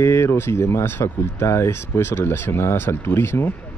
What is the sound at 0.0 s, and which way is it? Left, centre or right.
Speech, left.